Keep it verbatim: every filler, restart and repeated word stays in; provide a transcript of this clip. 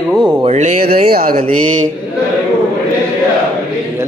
ಒಳ್ಳೆಯದೇ ಆಗಲಿ.